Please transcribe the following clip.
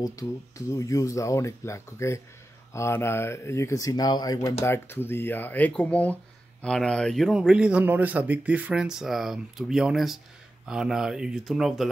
To use the Onyx Black, okay? And you can see now I went back to the eco mode, and you don't notice a big difference, to be honest. And if you turn off the